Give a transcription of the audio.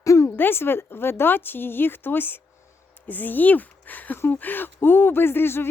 Десь, видать, її хтось з'їв у бездріжджовій.